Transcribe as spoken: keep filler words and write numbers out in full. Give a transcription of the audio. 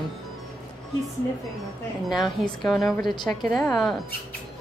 He's sniffing the thing. And now he's going over to check it out.